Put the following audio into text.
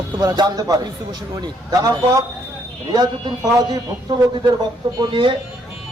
জানতে পারে। জানার পর রিয়াজউদ্দিন ফরাজি ভুক্তভোগীদের বক্তব্য নিয়ে।